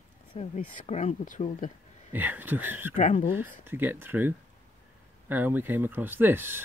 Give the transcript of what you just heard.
So we scrambled through all the brambles to get through, and we came across this.